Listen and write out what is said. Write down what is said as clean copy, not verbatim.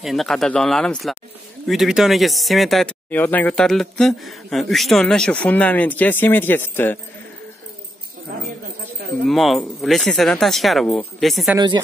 Endi qadrdonlarim, sizlar uyda betoniga sement aytib yoddan ko'tarilibdi. 3 tonna shu fundamentga sement ketibdi. Lestnitsadan tashqari bu. Lestnitsani o'ziga.